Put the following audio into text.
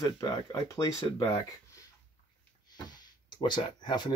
It back. I place it back. What's that? Half an